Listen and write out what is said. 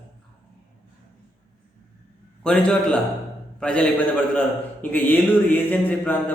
కొన్ని చోట్ల ప్రజలు ఇబ్బంది పడుతున్నారు. ఇంకా ఏలూరు ఏజెన్సీ ప్రాంతం.